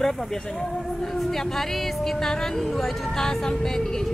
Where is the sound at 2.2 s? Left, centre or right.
Centre.